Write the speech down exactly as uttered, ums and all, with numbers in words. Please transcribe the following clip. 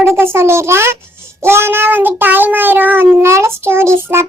கொடுக்க சொல்லிடுறேன். ஏன்னா வந்து டைம் ஆயிரும். அதனால ஸ்டோரிஸ்லாம்.